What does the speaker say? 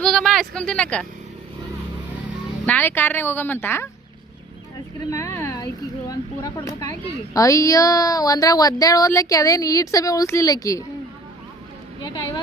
ಹೋಗಮ್ಮ ice cream ತಿನ್ನಕ. ನಾಳೆ ಕಾರ್ನಾಗ ಹೋಗಮ್ಮಂತ. ಐಸ್ ಕ್ರೀಮ ಈಕಿಗೆ ಒಂದು ಪೂರ ಕೊಡ್ಬೇಕು ಆಕಿ. ಅಯ್ಯೋ, ಒಂದ್ರಾಗ ಒದ್ದಾಡ್ ಓದ್ಲಕ್ಕಿ, ಅದೇನು ಈಟ್ ಸಮಯ ಉಳಿಸ್ಲಿಲ್ಲಕ್ಕಿ. ಏಟ್?